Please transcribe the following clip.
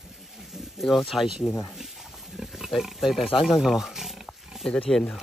这个菜心，你看，在山上看嘛，这个田头。